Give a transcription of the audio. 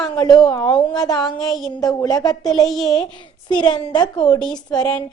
அவங்க தாங்க இந்த உலகத்திலேயே சிறந்த கோடீஸ்வரன்.